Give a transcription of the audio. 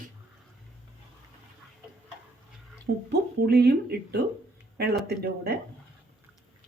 ഉപ്പും പുളിയും ഇട്ടു വെള്ളത്തിന്റെ കൂടെ.